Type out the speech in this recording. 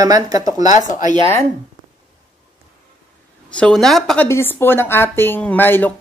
Naman katuklas, o ayan. So napakabilis po ng ating Milo.